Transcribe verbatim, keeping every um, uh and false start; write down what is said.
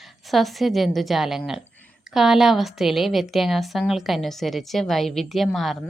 സസ്യജന്തുജാലങ്ങൾ. കാലാവസ്ഥയിലെ വ്യത്യാസങ്ങൾക്കനുസരിച്ച് വൈവിധ്യമാർന്ന.